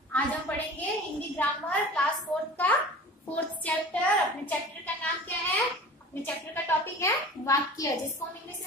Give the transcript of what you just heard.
आज हम पढ़ेंगे हिंदी grammar class fourth का फोर्थ चैप्टर। अपने चैप्टर का नाम क्या है? अपने चैप्टर का टॉपिक है वाक्य, जिसको हम इंग्लिश में